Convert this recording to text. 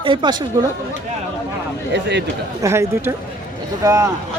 এই পাশেরগুলো? এই দুটা। হ্যাঁ, এই দুটো। এই দুটা।